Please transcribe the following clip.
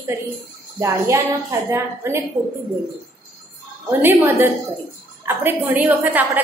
કરી, દાળિયા ન ખાધા અને ખોટું બોલ્યું અને મદદ કરી. આપણે ઘણી વખત આપણા